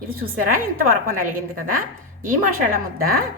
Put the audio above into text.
ఇది చూసారా, ఇంతవరకు నలిగింది కదా. ఈ మసాలా ముద్ద.